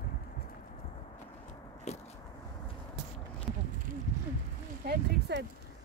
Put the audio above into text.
Hendrik said,